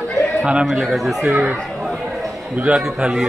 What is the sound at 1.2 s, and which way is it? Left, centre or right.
Speech, right.